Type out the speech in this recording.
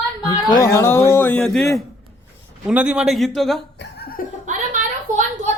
નીકળો હાળાઓ અહીંયાથી. ઉન્નતિ માટે ગીત તો ગા. અરે, મારો ફોન.